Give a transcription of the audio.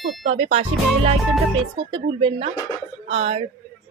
করতে হবে, পাশে বেল আইকনটা প্রেস করতে ভুলবেন না। আর।